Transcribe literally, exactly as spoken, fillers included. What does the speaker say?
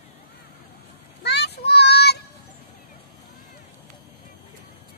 Last one.